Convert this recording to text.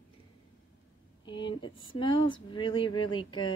And it smells really, really good.